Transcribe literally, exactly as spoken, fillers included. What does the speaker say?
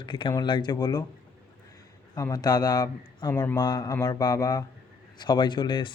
কেমন লাগছে বলো। আমার দাদা, আমার মা, আমার বাবা সবাই চলে এসেছে।